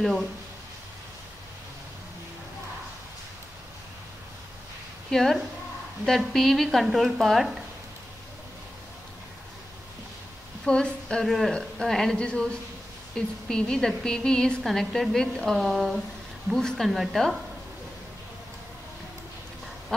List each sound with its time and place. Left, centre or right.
0.0 s speech: centre
5.1 s speech: centre
10.6 s speech: centre
11.2 s a woman's voice: centre
19.9 s speech: centre